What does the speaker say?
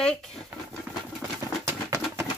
Take.